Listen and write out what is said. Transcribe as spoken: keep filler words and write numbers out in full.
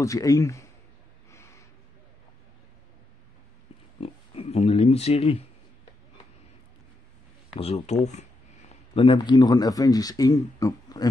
één van de Limit serie. Dat is heel tof. Dan heb ik hier nog een Avengers één.